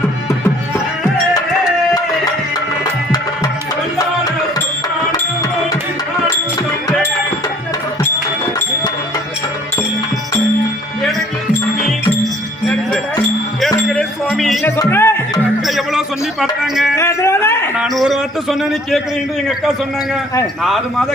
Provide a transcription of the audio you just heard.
கேளுங்களே சுவாமி. எங்க அக்கா எவ்வளவு சொல்லி பார்த்தாங்க. நான் ஒரு வார்த்தை சொன்னேன்னு கேக்குறேன்னு எங்க அக்கா சொன்னாங்க. 4 மாத.